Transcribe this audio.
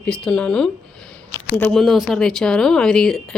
చూపిస్తున్నాను. ఇంతకుముందు ఒకసారి తెచ్చారు, అవి.